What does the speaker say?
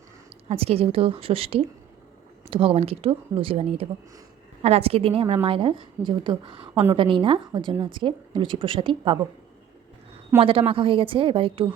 আজকে যেহেতু ষষ্ঠী, তো ভগবানকে একটু লুচি বানিয়ে দেবো। আর আজকের দিনে আমরা মায়েরা যেহেতু অন্নটা নিই না, ওর জন্য আজকে লুচি প্রসাদই পাবো। ময়দাটা মাখা হয়ে গেছে, এবার একটু।